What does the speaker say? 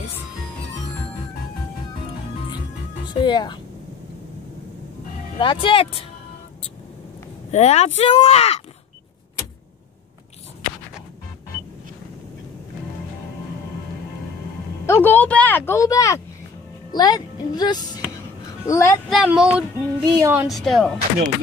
So yeah. That's it. That's a wrap. No, go back, go back. Let that mode be on still. No.